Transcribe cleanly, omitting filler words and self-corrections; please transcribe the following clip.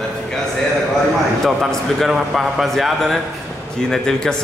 Vai ficar zero agora, hein, Mike? Então, tava explicando pra rapaziada, né? Que, né, teve que